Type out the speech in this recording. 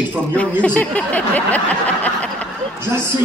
From your music. Just so